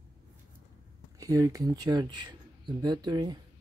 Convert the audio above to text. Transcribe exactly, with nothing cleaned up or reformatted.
Here you can charge the battery.